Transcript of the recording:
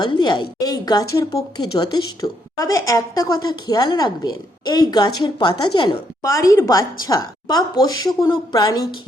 দেয়াই এই গাছের পক্ষে যথেষ্ট। তবে একটা কথা খেয়াল রাখবেন, এই গাছের পাতা যেন বাড়ির বাচ্চা বা পোষ্য কোনো প্রাণী।